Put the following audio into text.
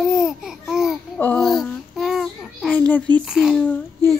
Oh, I love you too. You're